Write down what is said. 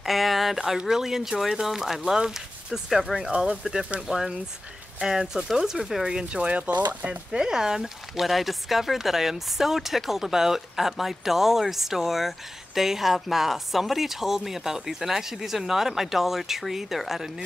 And I really enjoy them. I love discovering all of the different ones. And so those were very enjoyable. And then what I discovered that I am so tickled about at my dollar store, they have masks. Somebody told me about these, and actually these are not at my Dollar Tree, they're at a new